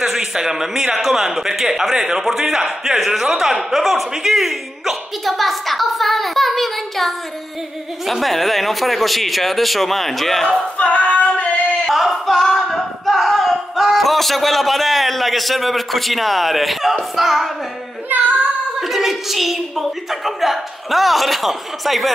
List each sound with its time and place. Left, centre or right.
0.0 s a man's voice: centre
10.8 s female singing: left
11.9 s a sound: centre
17.1 s a woman's voice: centre
18.1 s child singing: right
18.8 s a woman's voice: centre